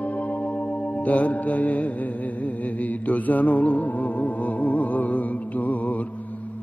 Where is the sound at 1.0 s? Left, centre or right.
Left.